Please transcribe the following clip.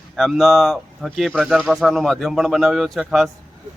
એમના થકી પ્રચાર પ્રસારનું માધ્યમ પણ બનાવ્યો છે ખાસ.